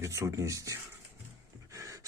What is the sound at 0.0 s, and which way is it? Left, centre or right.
Speech, right.